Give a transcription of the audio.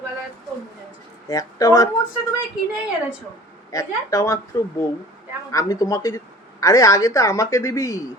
তরমুজ এনেছে। একটা মাত্র তরমুজটা তুমি কিনেই এনেছো। একটা মাত্র বউ, আমি তোমাকে, আরে আগে তো আমাকে দিবি।